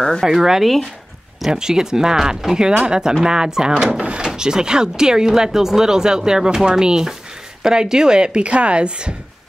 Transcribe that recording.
Are you ready? Yep, she gets mad. You hear that? That's a mad sound. She's like, how dare you let those littles out there before me? But I do it because